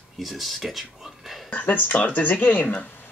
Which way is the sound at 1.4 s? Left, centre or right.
Left.